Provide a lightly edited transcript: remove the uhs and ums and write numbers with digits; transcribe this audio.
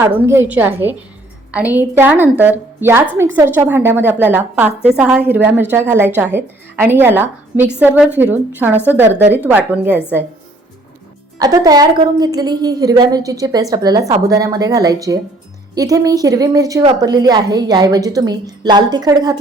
काढून घ्यायची आहे आणि त्यानंतर याच मिक्सरच्या भांड्यामध्ये आपल्याला 5 ते 6 हिरव्या मिरच्या घालायच्या आहेत आणि याला मिक्सरवर फिरून छान असं दरदरीत वाटून घ्यायचं आहे. आता तयार करून घेतलेली ही हिरव्या मिरचीची पेस्ट आपल्याला साबुदाण्यामध्ये घालायची आहे. इथे मी हिरवी मिरची वापरलेली आहे, याऐवजी तुम्ही लाल तिखट घातलं.